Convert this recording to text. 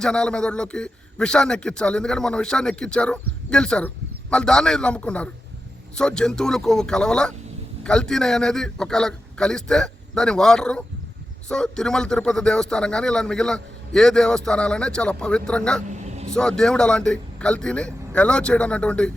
జనాల మెదడులోకి విషాన్ని ఎక్కించాలి. ఎందుకంటే మనం విషాన్ని ఎక్కించారు, గెలిచారు, మళ్ళీ దాన్నే నమ్ముకున్నారు. సో జంతువుల కొవ్వు కలవల, కల్తీనే అనేది ఒకవేళ కలిస్తే దాన్ని వాడరు. సో తిరుమల తిరుపతి దేవస్థానం కానీ ఇలా మిగిలిన ఏ దేవస్థానాలైనా చాలా పవిత్రంగా, సో దేవుడు అలాంటి కల్తీని ఎలా చేయడం అన్నటువంటి.